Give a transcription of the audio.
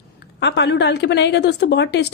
आप आलू डाल के बनाइएगा दोस्तों, बहुत टेस्टी।